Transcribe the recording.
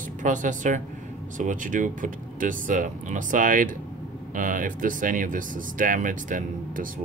Processor. So what you do, put this on the side. If any of this is damaged, then this will